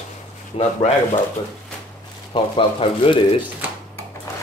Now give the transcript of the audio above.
Not brag about, but talk about how good it is.